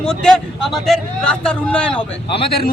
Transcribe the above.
মধ্যে আমাদের রাস্তার উন্নয়ন হবে। আমাদের।